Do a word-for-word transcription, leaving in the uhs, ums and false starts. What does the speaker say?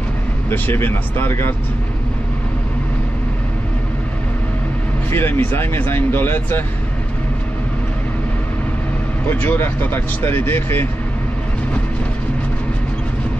Do siebie na Stargard. Chwilę mi zajmie, zanim dolecę. Po dziurach to tak cztery dychy.